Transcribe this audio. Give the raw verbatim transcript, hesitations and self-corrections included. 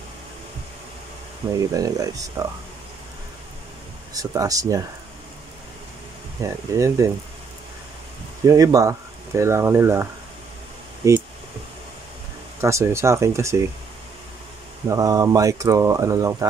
Makikita nyo guys. Oh. Sa taas niya. Yan, ganyan din. Yung iba, kailangan nila eight. Kaso yung sa akin kasi, naka micro ano lang tayo.